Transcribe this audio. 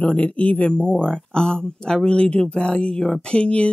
On it even more. I really do value your opinion.